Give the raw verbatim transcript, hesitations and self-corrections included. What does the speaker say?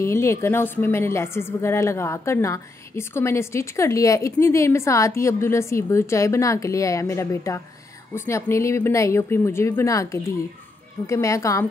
लेकर ना उसमें मैंने लेसेस वगैरह लगा कर ना इसको मैंने स्टिच कर लिया है। इतनी देर में साथ ही अब्दुल हसीब चाय बना के ले आया मेरा बेटा। उसने अपने लिए भी बनाई और फिर मुझे भी बना के दी, क्योंकि मैं काम।